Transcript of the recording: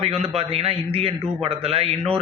வந்து பார்த்தீங்கன்னா இந்தியன் 2 படத்தில் இன்னொரு.